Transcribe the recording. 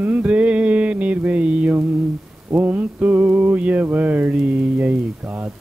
என்றே நிர்வெய்யும் உம் தூய வழியை.